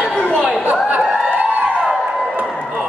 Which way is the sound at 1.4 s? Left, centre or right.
Right.